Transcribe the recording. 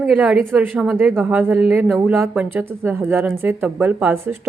गेल्या 2.5 वर्षामध्ये गहाळ झालेले 9,75,000चे तब्बल 65.